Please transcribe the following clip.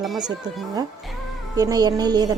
சேர்த்துக்கோங்க. ஏன்னா எண்ணெயிலேயே.